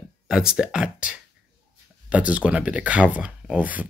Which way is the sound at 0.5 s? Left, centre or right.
Centre.